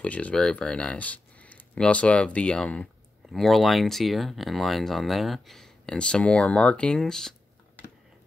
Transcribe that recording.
Which is very, very nice. We also have the more lines here and lines on there, and some more markings.